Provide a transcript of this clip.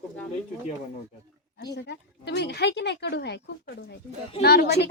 लई चुतिया बनवतात. असं का? तुम्ही आहे की नाही? कडू आहे, खूप कडू आहे नॉर्मली.